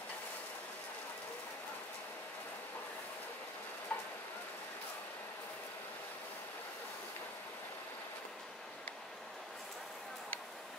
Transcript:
(no speech)